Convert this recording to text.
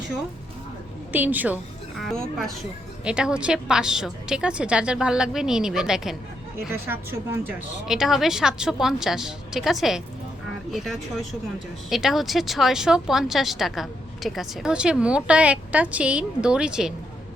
300। আর 500। এটা হচ্ছে 500, ঠিক আছে। যার যার ভালো লাগবে নিয়ে নিবে। দেখেন, এটা 750। এটা হবে 750, ঠিক আছে। আর এটা 650। এটা হচ্ছে 650 টাকা, ঠিক আছে। এটা হচ্ছে মোটা একটা চেইন, দড়ি চেইন।